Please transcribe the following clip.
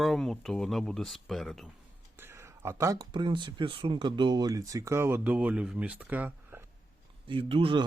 Правому, то вона буде спереду. А так, в принципі, сумка доволі цікава, доволі вмістка і дуже.